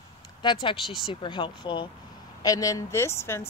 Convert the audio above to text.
That's actually super helpful. And then this fence